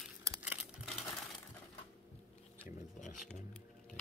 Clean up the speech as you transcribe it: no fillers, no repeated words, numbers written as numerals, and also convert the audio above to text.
Same as the last one.